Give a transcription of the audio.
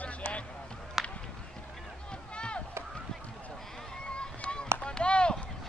Check.